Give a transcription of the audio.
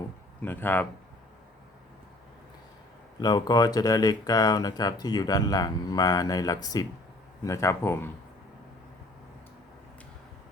นะครับ เราก็จะได้เลข 9 นะครับที่อยู่ด้านหลังมาในหลัก 10 นะครับผม